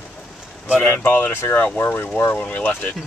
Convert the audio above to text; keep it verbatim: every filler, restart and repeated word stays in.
But we didn't bother to figure out where we were when we left it.